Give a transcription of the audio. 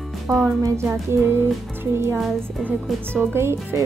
और मैं जाके 3 आवर्स ऐसे कुछ सो गई। फिर।